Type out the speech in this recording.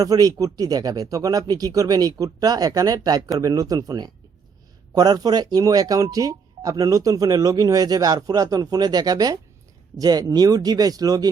তারপরে এই কোডটি দেখাবে, তখন আপনি কি করবেন, এই কোডটা এখানে টাইপ করবেন নতুন ফোনে। করার পরে ইমো অ্যাকাউন্টটি আপনার নতুন ফোনে লগ ইন হয়ে যাবে, আর পুরাতন ফোনে দেখাবে যে new device log in.